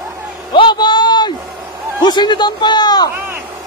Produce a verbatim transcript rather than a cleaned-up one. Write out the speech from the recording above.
ও ভাই, হুসেনি দান পায়া।